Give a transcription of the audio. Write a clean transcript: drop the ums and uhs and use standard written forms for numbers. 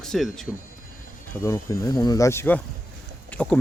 박스에도 지금 다 넣어놓고 있네요. 오늘 날씨가 조금.